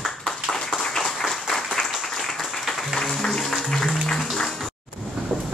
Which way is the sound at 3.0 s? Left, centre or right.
Centre.